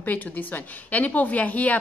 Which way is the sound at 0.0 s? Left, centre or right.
Left.